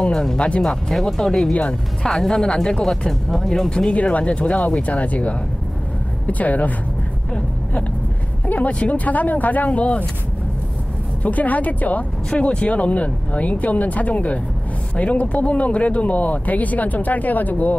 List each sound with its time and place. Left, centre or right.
0.0 s speech: centre
3.1 s speech: centre
3.9 s speech: left
8.5 s speech: left
11.2 s speech: left
12.4 s speech: left